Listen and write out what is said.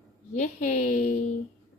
Yehey!